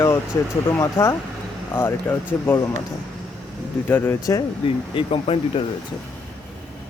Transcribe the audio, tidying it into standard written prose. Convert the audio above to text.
এটা হচ্ছে ছোট মাথা আর এটা হচ্ছে বড় মাথা, দুইটা রয়েছে, এই কোম্পানি দুইটা রয়েছে।